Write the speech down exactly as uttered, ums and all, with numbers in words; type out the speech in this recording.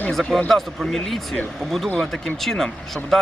Законодавство про міліцію побудовано таким чином, щоб дати.